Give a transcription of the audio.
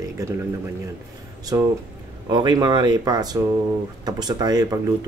Ganun lang naman yun. So, okay mga repa. So, tapos na tayo pagluto.